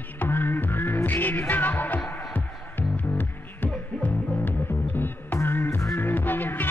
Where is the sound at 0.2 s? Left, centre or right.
Left.